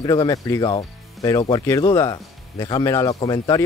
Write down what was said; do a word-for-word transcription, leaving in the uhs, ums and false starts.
Creo que me he explicado, pero cualquier duda, dejádmela en los comentarios.